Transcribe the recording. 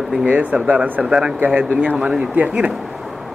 नहीं है, सरदारान सरदारान क्या है, दुनिया हमारे इतनी यकीन है।